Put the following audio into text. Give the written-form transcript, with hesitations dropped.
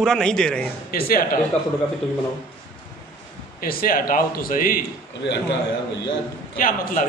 पूरा नहीं दे रहे हैं। इसे हटाओ, इसका फोटोकॉपी तुम बनाओ, इसे हटाओ तो सही। अरे हटा यार भैया, क्या मतलब।